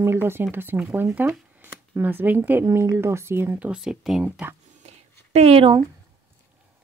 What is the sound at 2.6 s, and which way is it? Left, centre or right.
Speech, right.